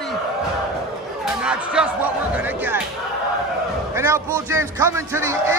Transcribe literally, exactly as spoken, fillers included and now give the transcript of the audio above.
And that's just what we're gonna get. And now Bull James coming to the